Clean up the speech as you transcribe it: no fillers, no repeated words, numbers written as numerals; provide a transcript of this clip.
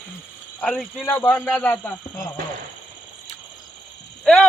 આ લીટીના બહાર ના જાતા. એ.